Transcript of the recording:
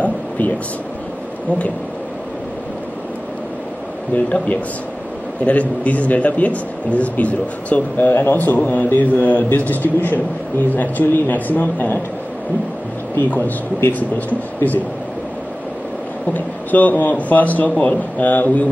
Px. Okay, delta Px. Okay, that is, this is delta Px and this is P0. So and also this distribution is actually maximum at P equals to Px equals to P0. Okay, so first of all, we